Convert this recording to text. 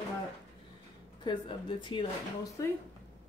Because of the tea light mostly.